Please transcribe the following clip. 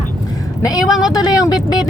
Naiwan ko tuloy yung bit-bit.